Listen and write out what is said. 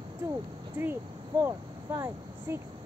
2, 3, 4, 5, 6.